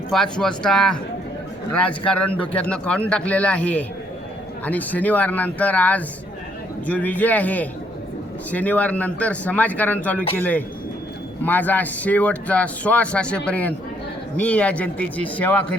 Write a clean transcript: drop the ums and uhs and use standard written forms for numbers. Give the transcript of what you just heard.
5 वाजता राजकारण डोक्यातनं काढून टाकलेलं आहे आणि शनिवारनंतर आज जो विजय आहे, शनिवारनंतर समाजकारण चालू केलं आहे. माझा शेवटचा श्वास असेपर्यंत मी या जनतेची सेवा करेन.